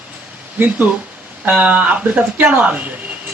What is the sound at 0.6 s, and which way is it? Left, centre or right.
Speech, right.